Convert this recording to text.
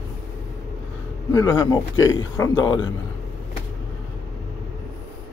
Nüüd läheme okei, randa asemele.